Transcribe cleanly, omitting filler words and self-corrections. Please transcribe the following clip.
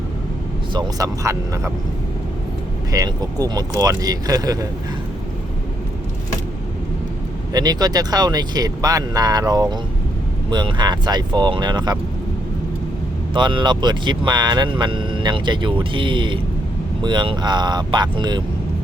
2-3 พันนะครับ แพงกว่ากุ้งมังกรอีก อันนี้ก็จะเข้าในเขตบ้านนารอง เมืองหาดทรายฟองแล้วนะครับ ตอนเราเปิดคลิปมานั้นมันยังจะอยู่ที่ เมืองปากงืม